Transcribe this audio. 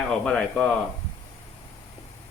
ออกเมื่อไหร่ก็